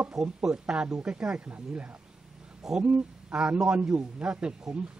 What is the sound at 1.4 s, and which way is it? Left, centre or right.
A woman's voice, right.